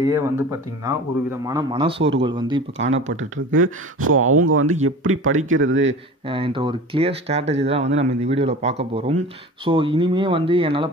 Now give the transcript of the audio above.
வந்து பார்த்திங்கன்னா ஒரு விதமான மனசோர்வுகள் வந்து இப்போ காணப்பட்டுருக்கு. ஸோ அவங்க வந்து எப்படி படிக்கிறது என்ற ஒரு கிளியர் ஸ்ட்ராட்டஜி தான் வந்து நம்ம இந்த வீடியோவில் பார்க்க போகிறோம். ஸோ இனிமே வந்து என்னால்